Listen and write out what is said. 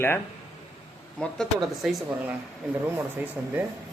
மொத்தத்தோட சைஸை பாருங்களேன். இந்த ரூமோட சைஸ் வந்து.